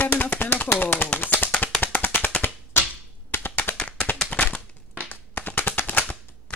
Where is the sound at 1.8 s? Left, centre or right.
Left.